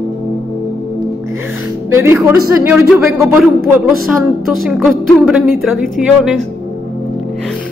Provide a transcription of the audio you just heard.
Me dijo el Señor, yo vengo por un pueblo santo, sin costumbres ni tradiciones.